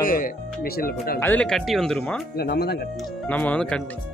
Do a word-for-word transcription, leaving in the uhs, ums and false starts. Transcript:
மிஷினில் போட்டு அதில் கட்டி வந்துருமா? இல்லை, நம்ம தான் கட்டணும். நம்ம வந்து கட்டி.